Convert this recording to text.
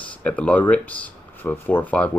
At the low reps for 4 or 5